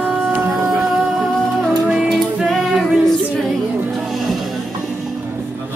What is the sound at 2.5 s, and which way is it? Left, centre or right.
Music, centre.